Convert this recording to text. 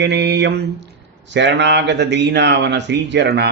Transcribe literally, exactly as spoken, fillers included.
శరణాగత దీనావన శ్రీచరణ.